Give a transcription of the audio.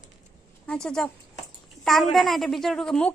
আচ্ছা যাও, টানবে না, এটা ভিতরে ঢুকে মুখ।